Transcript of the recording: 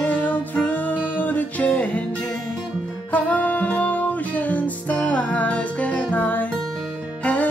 Through the changing ocean skies, can I?